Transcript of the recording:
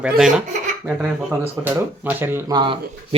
పెద్ద ఆయన వెంటనే మొత్తం చూసుకుంటాడు. మా చెల్లి మా.